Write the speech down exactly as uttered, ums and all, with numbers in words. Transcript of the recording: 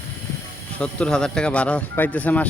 সত্তর হাজার টাকা ভাড়া পাইতেছে মাসে।